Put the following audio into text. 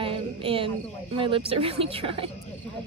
And my lips are really dry.